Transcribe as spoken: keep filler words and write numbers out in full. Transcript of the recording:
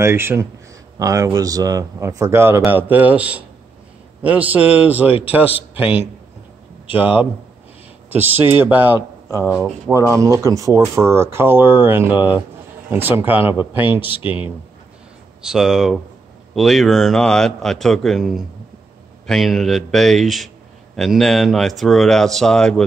I was uh, I forgot about this. This is a test paint job to see about uh, what I'm looking for for a color and, uh, and some kind of a paint scheme. So believe it or not, I took and painted it beige, and then I threw it outside with